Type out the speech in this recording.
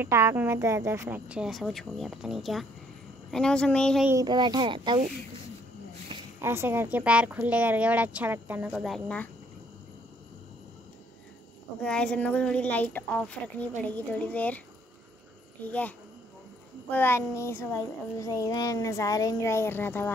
टांग में दर्द है, फ्रैक्चर ऐसा कुछ हो गया, पता नहीं क्या। मैंने बस हमेशा यहीं पे बैठा रहता हूँ, ऐसे करके पैर खुले करके, बड़ा अच्छा लगता है मेरे को बैठना। ओके गाइस, अब मेरे को थोड़ी लाइट ऑफ रखनी पड़ेगी थोड़ी देर, ठीक है, कोई बात नहीं। सो गाइस अभी सही मैं नज़ारे एंजॉय कर रहा था।